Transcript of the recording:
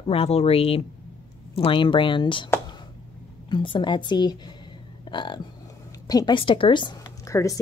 Ravelry, Lion Brand, and some Etsy paint by stickers, courtesy.